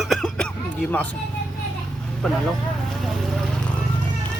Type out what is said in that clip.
Hindi mas panalo.